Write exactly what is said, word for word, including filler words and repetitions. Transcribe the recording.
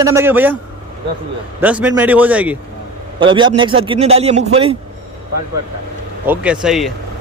लगेगा भैया? दस मिनट। दस मिनट में रेडी हो जाएगी। और अभी आपने एक साथ कितनी डाली है मूंगफली? पाँच पत्ता। ओके सही है।